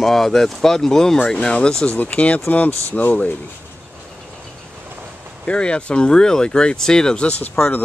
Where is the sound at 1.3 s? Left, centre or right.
Centre.